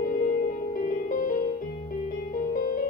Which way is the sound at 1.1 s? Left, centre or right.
Left.